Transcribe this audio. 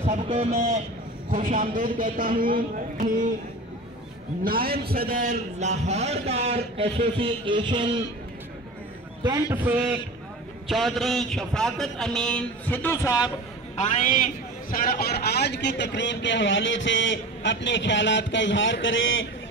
सबको मैं खुश आमदीद कहता हूँ। नायब सदर Lahore bar association cantt seat Chaudhary Shafaqat Amin Sidhu साहब आए सर और आज की तकरीब के हवाले से अपने ख्यालात का इजहार करें।